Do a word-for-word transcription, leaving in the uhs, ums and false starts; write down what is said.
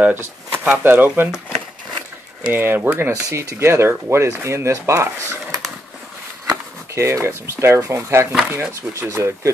Uh, just pop that open, and we're gonna see together what is in this box. Okay, I've got some styrofoam packing peanuts, which is a good